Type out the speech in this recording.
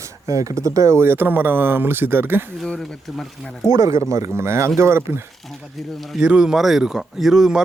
கிட்டத்தட்ட ஒரு எத்தனை மரம் முழு சீத்தா இருக்குது? இது ஒரு 10 மரத்துக்கு மேலே. கூட இருக்கிற மாதிரி இருக்குமுண்ணே. அங்கே வர பின்ன 10 20 மரம். 20 மரம் இருக்கும். 20 மரம்.